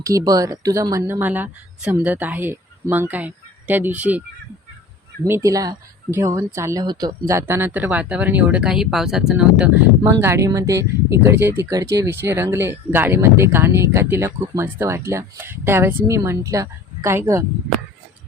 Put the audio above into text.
की बरं, तुझं म्हणणं मला समजत आहे. मग काय, त्या दिवशी मी तिला घेऊन चाललो होतो. जाताना तर वातावरण एवढं काही पावसाचं नव्हतं. मग गाडीमध्ये इकडचे तिकडचे विषय रंगले. गाडीमध्ये गाणे ऐका तिला खूप मस्त वाटलं. त्यावेळेस मी म्हटलं, काय गं?